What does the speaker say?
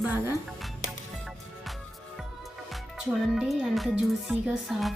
బాగా చూడండి ఎంత జ్యూసీగా సాఫ్ట్.